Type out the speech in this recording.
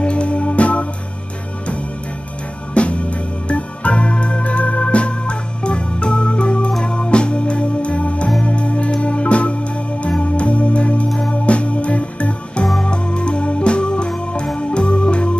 (no speech)